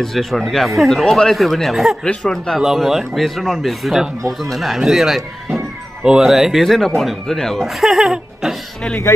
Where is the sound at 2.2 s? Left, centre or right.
Centre.